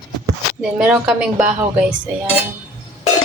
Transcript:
Then, meron kaming bahaw, guys. Ayan.